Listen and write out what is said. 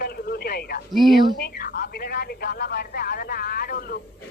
చూసిన ఇక ఏముంది, ఆ పిల్లగాడిని గల్ల పడితే అదన ఆడోళ్ళు.